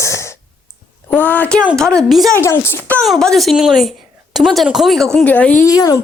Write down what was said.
와, 그냥 바로 미사일 그냥 직방으로 맞을 수 있는 거네. 두 번째는 거미가 공격. 아, 이거는.